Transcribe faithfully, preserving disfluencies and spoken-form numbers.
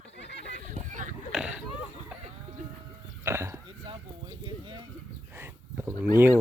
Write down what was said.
น้องนิว.